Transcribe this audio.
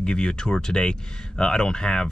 Give you a tour today. I don't have